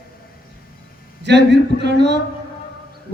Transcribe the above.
ज्या वीरपुत्रानं.